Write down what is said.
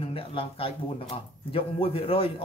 នឹងអ្នកឡើងផ្កាយ4ទាំងអស់យក1%។